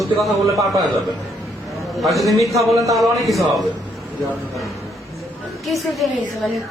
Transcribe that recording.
সত্যি কথা বললে পার পাওয়া যাবে, আর যদি মিথ্যা বলেন তাহলে অনেক কিছু হবে। কিছুদিন হয়েছে, মানে।